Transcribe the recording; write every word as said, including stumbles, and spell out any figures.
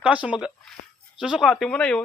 Kaso mag susukatin mo na yun.